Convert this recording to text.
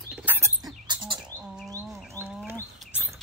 โอ้ โอ้ โอ้